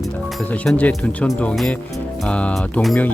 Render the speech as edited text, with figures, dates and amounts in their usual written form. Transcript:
그래서 현재 둔촌동의 동명이.